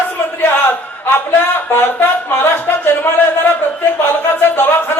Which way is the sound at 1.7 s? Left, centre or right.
Left.